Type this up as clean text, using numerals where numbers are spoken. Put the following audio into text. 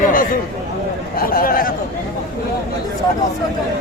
ছোট ছোট।